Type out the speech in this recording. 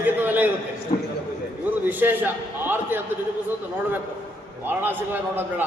ಸಂಗೀತದಲ್ಲೇ ಇರುತ್ತೆ. ಇವರು ವಿಶೇಷ ಆರತಿ 10 ನಿಜಕ್ಕೂ ನೋಡಬೇಕು, ವಾರಣಾಸಿಗೆ ನೋಡೋದು ಬೇಡ.